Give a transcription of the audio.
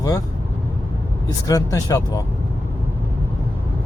I skrętne światła.